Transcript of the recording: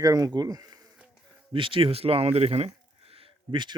মুকুল বৃষ্টি হয়েছিল আমাদের এখানে, বৃষ্টি।